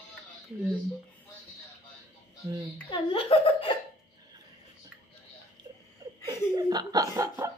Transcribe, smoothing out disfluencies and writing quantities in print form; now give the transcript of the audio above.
Ala.